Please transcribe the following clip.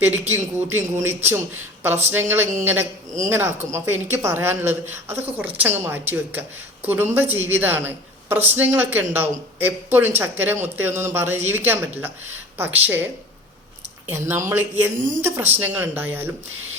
പെരുക്കിയും കൂട്ടിയും ഗുണിച്ചും പ്രശ്നങ്ങൾ ഇങ്ങനെ ഇങ്ങനെ ആക്കും. അപ്പോൾ എനിക്ക് പറയാനുള്ളത് അതൊക്കെ കുറച്ചങ്ങ് മാറ്റി വെക്കുക. കുടുംബ ജീവിതമാണ്, പ്രശ്നങ്ങളൊക്കെ ഉണ്ടാവും. എപ്പോഴും ചക്കര മുത്തയൊന്നും പറഞ്ഞ് ജീവിക്കാൻ പറ്റില്ല. പക്ഷേ നമ്മൾ എന്ത് പ്രശ്നങ്ങളുണ്ടായാലും